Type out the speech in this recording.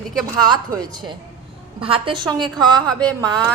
এদিকে ভাত হয়েছে, ভাতের সঙ্গে খাওয়া হবে মাছ।